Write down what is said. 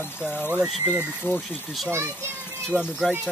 And although she's been there before, she's decided to emigrate.